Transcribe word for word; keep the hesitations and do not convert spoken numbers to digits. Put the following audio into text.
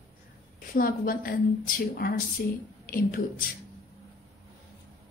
Plug one end to R C input.